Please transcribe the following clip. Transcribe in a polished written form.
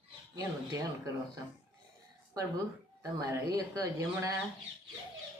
એનું ધ્યાન કરો છો. પ્રભુ, તમારા એક જમણા.